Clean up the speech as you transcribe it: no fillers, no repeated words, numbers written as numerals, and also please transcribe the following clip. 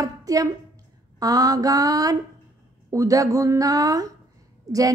യാഥാർത്ഥ്യം ആകാൻ ഉതകുന്ന.